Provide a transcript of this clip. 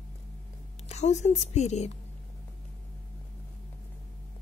Thousands period.